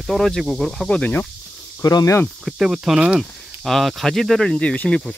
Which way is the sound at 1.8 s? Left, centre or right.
Left.